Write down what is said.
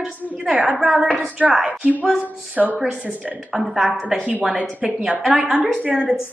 Just meet you there. I'd rather just drive. He was so persistent on the fact that he wanted to pick me up. And I understand that it's